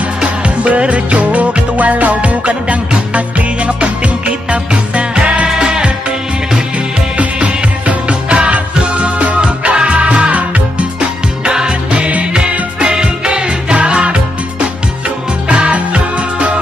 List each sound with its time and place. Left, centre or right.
0.7 s music: right
7.3 s music: right
11.4 s music: right